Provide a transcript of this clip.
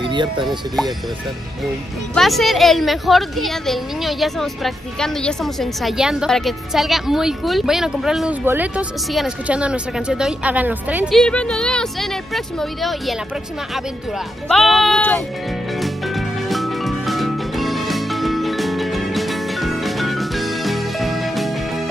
Diviertan ese día que va a estar muy... Va a ser el mejor día del niño. Ya estamos practicando, ya estamos ensayando para que salga muy cool. Vayan a comprar los boletos, sigan escuchando nuestra canción de hoy, hagan los trends. Y nos vemos en el próximo video y en la próxima aventura. Bye.